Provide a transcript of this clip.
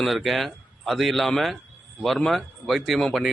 இருக்கேன். அது இல்லாமல் வர்ம வைத்தியமும் பண்ணி.